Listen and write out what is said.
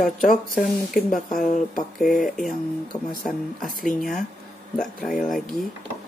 Cocok, saya mungkin bakal pakai yang kemasan aslinya, nggak trial lagi.